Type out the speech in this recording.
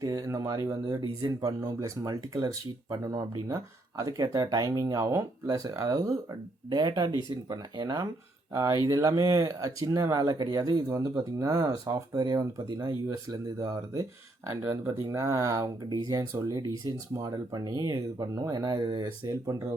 இந்த மாதிரி வந்து டிசைன் பண்ணணும், plus multi colour sheet பண்ணணும் அப்படின்னா அதுக்கேற்ற டைமிங் ஆகும். ப்ளஸ் அதாவது டேட்டா டிசைன் பண்ண, ஏன்னா இது எல்லாமே சின்ன வேலை கிடையாது. இது வந்து பார்த்திங்கன்னா சாஃப்ட்வேரே வந்து பார்த்திங்கன்னா யூஎஸ்லேருந்து இது ஆகுது. அண்ட் வந்து பார்த்திங்கன்னா அவங்க டிசைன் சொல்லி டிசைன்ஸ் மாடல் பண்ணி இது பண்ணணும். ஏன்னா இது சேல் பண்ணுற.